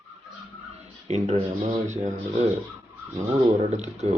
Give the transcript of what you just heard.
இன்றைய அமாவாசையானது 100 வருடத்துக்கு.